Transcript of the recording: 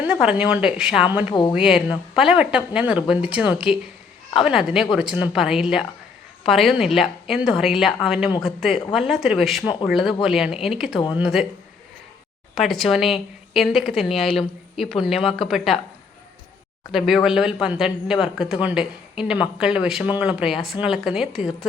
എന്ന് പറഞ്ഞുകൊണ്ട് ഷാമോൻ പോവുകയായിരുന്നു. പലവട്ടം ഞാൻ നിർബന്ധിച്ചു നോക്കി, അവൻ അതിനെക്കുറിച്ചൊന്നും പറയുന്നില്ല. എന്തോ അറിയില്ല, അവന്റെ മുഖത്ത് വല്ലാത്തൊരു വിഷമം ഉള്ളതുപോലെയാണ് എനിക്ക് തോന്നുന്നത്. പഠിച്ചവനെ, എന്തൊക്കെ തന്നെയായാലും ഈ പുണ്യമാക്കപ്പെട്ട റബീഉൽ അവ്വൽ 12-ന്റെ ബർക്കത്ത് കൊണ്ട് എന്റെ മക്കളുടെ വിഷമങ്ങളും പ്രയാസങ്ങളൊക്കെ നീ തീർത്ത്.